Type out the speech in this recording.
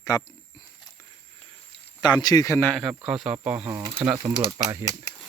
ตับ ตามชื่อคณะครับคสปหคณะสำรวจป่าเห็ด